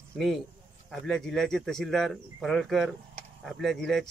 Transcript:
मी आपल्या जिल्ह्याचे तहसीलदार परळकर, आपल्या जिल्ह्याचे.